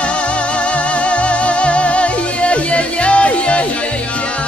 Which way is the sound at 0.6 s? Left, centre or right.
Left.